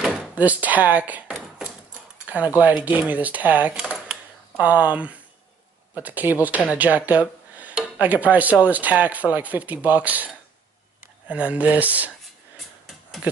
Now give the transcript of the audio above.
This tach, kind of glad he gave me this tach. But the cable's kind of jacked up. I could probably sell this tach for like 50 bucks. And then this, I could